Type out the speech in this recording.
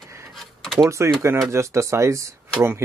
Also you can adjust the size from here.